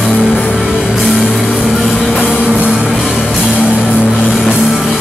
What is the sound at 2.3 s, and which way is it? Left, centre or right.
Music, right.